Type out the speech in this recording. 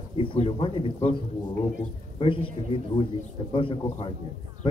І хвилювання від першого уроку, перші шкільні друзі та перше кохання.